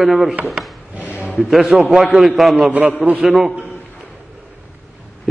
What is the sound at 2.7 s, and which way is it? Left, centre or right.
Speech, right.